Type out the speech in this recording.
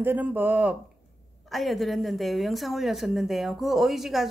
만드는 법 알려드렸는데요. 영상 올렸었는데요. 그 오이지.